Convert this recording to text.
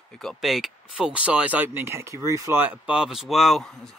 We've got a big full-size opening Heki roof light above as well.